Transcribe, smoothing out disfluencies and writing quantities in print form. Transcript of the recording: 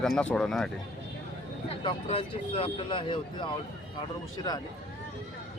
त्यांना सोडवण्यासाठी? डॉक्टरांचीच आपल्याला हे होते, ऑर्डर उशिरा आली.